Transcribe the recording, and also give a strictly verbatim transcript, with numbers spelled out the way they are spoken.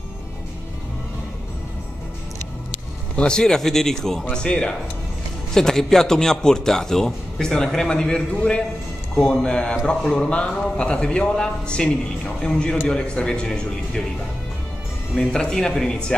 Buonasera Federico. Buonasera. Senta, che piatto mi ha portato? Questa è una crema di verdure con broccolo romano, patate viola, semi di lino e un giro di olio extravergine di oliva. Un'entratina per iniziare.